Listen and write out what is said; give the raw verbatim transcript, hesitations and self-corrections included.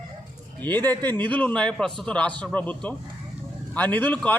ఏదైతే నిధులు ఉన్నాయో ప్రస్తుతం రాష్ట్ర ప్రభుత్వం ఆ నిధులు.